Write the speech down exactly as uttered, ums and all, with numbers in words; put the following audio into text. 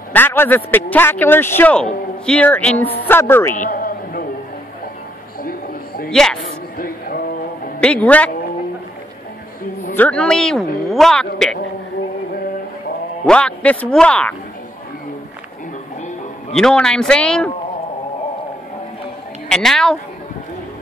That was a spectacular show here in Sudbury. Yes, Big Wreck certainly rocked it. Rock this rock. You know what I'm saying? And now,